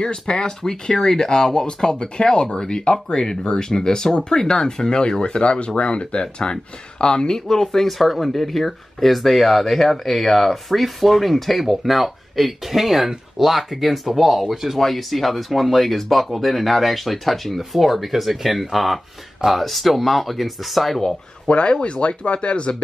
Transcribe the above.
Years past, we carried what was called the Caliber, the upgraded version of this, so we're pretty darn familiar with it. I was around at that time. Neat little things Heartland did here is they have a free floating table. Now, it can lock against the wall, which is why you see how this one leg is buckled in and not actually touching the floor, because it can still mount against the sidewall. What I always liked about that is a